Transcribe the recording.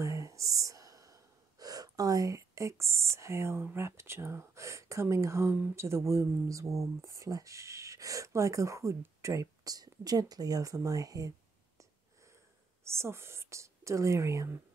Eyes. I exhale rapture, coming home to the womb's warm flesh, like a hood draped gently over my head. Soft delirium.